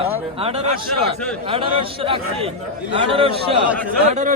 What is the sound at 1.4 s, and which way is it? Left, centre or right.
A man's voice, centre.